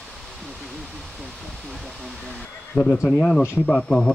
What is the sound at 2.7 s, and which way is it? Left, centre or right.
Speech, left.